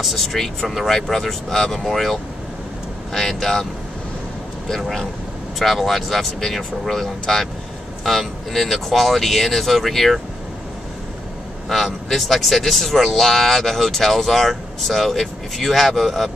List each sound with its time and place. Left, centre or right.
0.0 s speech: centre
4.6 s speech: centre
11.7 s speech: centre